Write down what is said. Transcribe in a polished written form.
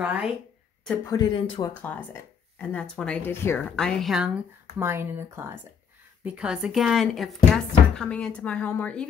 Dry to put it into a closet. And that's what I did here. I hung mine in a closet because, again, if guests are coming into my home or even